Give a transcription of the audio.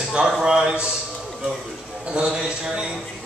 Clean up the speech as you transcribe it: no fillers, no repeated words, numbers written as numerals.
Dark Rise, Another Day's Journey.